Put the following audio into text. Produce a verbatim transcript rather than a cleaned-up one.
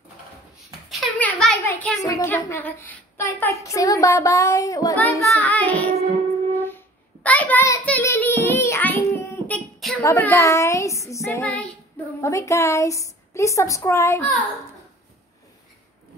Camera, bye bye, camera, Say bye-bye. Camera. Bye bye, Say camera. Bye-bye. What Bye bye. Bye bye, Lily. I'm the camera. Bye-bye, guys. You say. Bye bye. Bye-bye, guys. Please subscribe. Oh.